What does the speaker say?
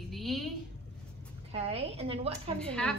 Okay, and then what comes in the